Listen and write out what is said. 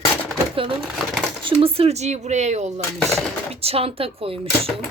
Bakalım. Şu mısırcıyı buraya yollamışım. Bir çanta koymuşum.